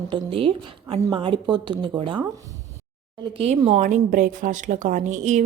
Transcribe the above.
ఉంటుంది అండ్ మాడిపోతుంది కూడా. పిల్లలకి మార్నింగ్ బ్రేక్ఫాస్ట్లో కానీ.